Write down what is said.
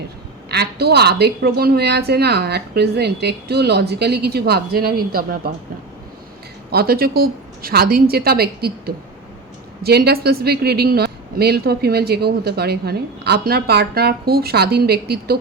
এত আবেগপ্রবণ হয়ে আছে না অ্যাট প্রেজেন্ট, একটু লজিক্যালি কিছু ভাবছে না কিন্তু আপনার পার্টনার, অথচ খুব স্বাধীন চেতা ব্যক্তিত্ব। Gender specific reading নয়, মেল অথবা ফিমেল যে কেউ হতে পারে এখানে। আপনার পার্টনার খুব স্বাধীন ব্যক্তিত্ব।